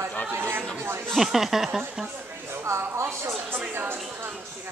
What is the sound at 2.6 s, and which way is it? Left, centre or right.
Speech, right.